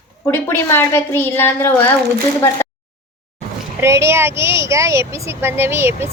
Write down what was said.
ಪುಡಿ ಪುಡಿ ಮಾಡ್ಬೇಕ್ರಿ, ಇಲ್ಲ ಅಂದ್ರ ಉದ್ದುದ್ ಬರ್ತಾ. ರೆಡಿಯಾಗಿ ಈಗ APCಗೆ ಬಂದೇವಿ. APC.